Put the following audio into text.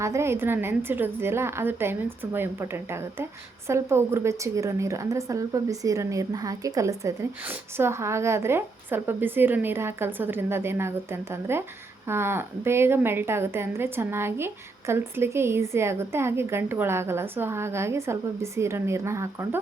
ಆದರೆ ಇದನ್ನು ನೆನೆಸಿಡೋದಿದೆಯಲ್ಲ, ಅದು ಟೈಮಿಂಗ್ಸ್ ತುಂಬ ಇಂಪಾರ್ಟೆಂಟ್ ಆಗುತ್ತೆ. ಸ್ವಲ್ಪ ಉಗುರು ಬೆಚ್ಚಗಿರೋ ನೀರು, ಅಂದರೆ ಸ್ವಲ್ಪ ಬಿಸಿ ಇರೋ ನೀರನ್ನ ಹಾಕಿ ಕಲಿಸ್ತಾಯಿದ್ದೀನಿ. ಸೊ ಹಾಗಾದರೆ ಸ್ವಲ್ಪ ಬಿಸಿ ಇರೋ ನೀರು ಹಾಕಿ ಕಲಸೋದ್ರಿಂದ ಅದೇನಾಗುತ್ತೆ ಅಂತಂದರೆ ಬೇಗ ಮೆಲ್ಟ್ ಆಗುತ್ತೆ, ಅಂದರೆ ಚೆನ್ನಾಗಿ ಕಲಸಲಿಕ್ಕೆ ಈಸಿ ಆಗುತ್ತೆ, ಹಾಗೆ ಗಂಟುಗಳಾಗಲ್ಲ. ಸೊ ಹಾಗಾಗಿ ಸ್ವಲ್ಪ ಬಿಸಿ ಇರೋ ನೀರನ್ನ ಹಾಕ್ಕೊಂಡು.